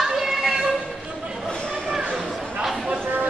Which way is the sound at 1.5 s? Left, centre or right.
Left.